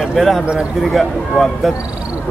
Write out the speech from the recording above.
Beelaha Banaadiriga waa dad.